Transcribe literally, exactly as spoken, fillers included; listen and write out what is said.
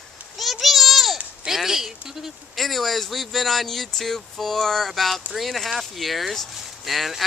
Baby! Baby! And anyways, we've been on YouTube for about three and a half years, and